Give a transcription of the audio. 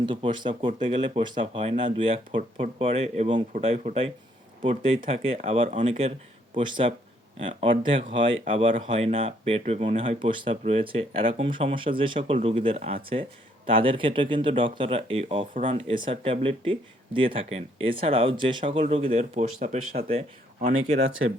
কিন্তু প্রস্রাব করতে গেলে প্রস্রাব হয় না, দুই এক ফোঁট ফোঁট পড়ে এবং ফোঁটায় ফোঁটায় পড়তেই থাকে। আবার অনেকের প্রস্রাব অর্ধেক হয়, আবার হয় না, পেটে মনে হয় প্রস্রাব রয়েছে, এরকম সমস্যা যে সকল রোগীদের আছে তাদের ক্ষেত্রে কিন্তু ডক্টররা এই অফরান এসআর ট্যাবলেটটি দিয়ে থাকেন। এছাড়াও যে সকল রোগীদের প্রস্রাবের সাথে অনেকের আছে।